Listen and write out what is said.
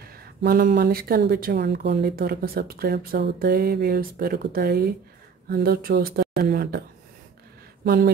మనం మనిషి కనిపించామనుకోండి, త్వరగా సబ్స్క్రైబ్స్ అవుతాయి, వ్యూస్ పెరుగుతాయి, అందరూ చూస్తారనమాట. మనం.